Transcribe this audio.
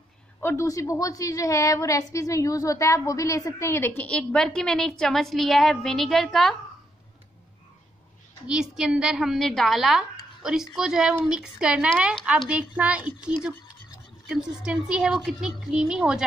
और दूसरी बहुत सी जो है वो रेसिपीज़ में यूज़ होता है, आप वो भी ले सकते हैं। ये देखिए, एक भर की मैंने एक चम्मच लिया है विनेगर का, ये इसके अंदर हमने डाला और इसको जो है वो मिक्स करना है। आप देखना इसकी जो कंसिस्टेंसी है वो कितनी क्रीमी हो जाए।